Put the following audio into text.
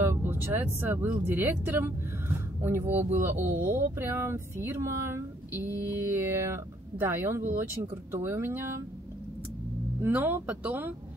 Получается, был директором, у него было ООО прям, фирма, и да, и он был очень крутой у меня. Но потом.